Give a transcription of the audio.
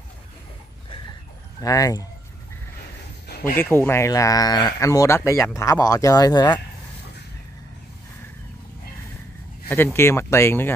Đây, nguyên cái khu này là anh mua đất để dành thả bò chơi thôi á. Ở trên kia mặt tiền nữa kìa.